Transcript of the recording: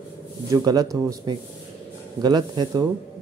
जो गलत हो उसमें गलत है तो।